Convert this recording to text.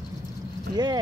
Yeah.